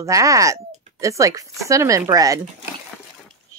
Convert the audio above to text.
That. It's like cinnamon bread.